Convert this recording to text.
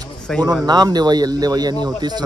कोनो नाम लेवैया नहीं होतिस।